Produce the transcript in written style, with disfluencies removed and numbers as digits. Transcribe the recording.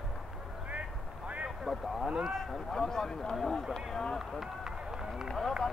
But Anand's son, have you seen Anand's son? Anand's son? Anand.